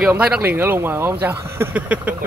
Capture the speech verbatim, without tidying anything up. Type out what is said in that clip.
Ông thấy đất liền nữa luôn mà không sao.